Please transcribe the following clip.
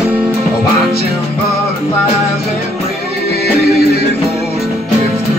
Watching butterflies and rainbows drift through.